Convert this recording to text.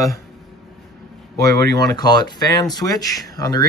Boy, what do you want to call it? Fan switch on the